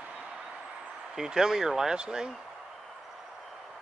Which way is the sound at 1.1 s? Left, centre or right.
Centre.